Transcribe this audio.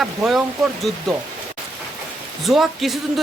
ভয়ংকৰ যুদ্ধ। যোৱা কিছুদিন।